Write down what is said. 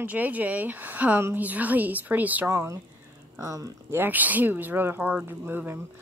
JJ, he's pretty strong. Actually, it was really hard to move him.